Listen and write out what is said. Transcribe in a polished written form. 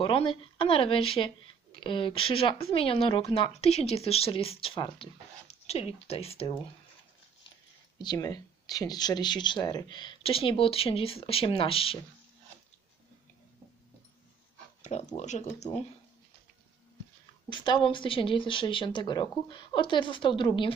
Korony, a na rewersie krzyża zmieniono rok na 1944, czyli tutaj z tyłu. Widzimy 1944. Wcześniej było 1918. Odłożę go tu. Ustawą z 1960 roku order został drugim.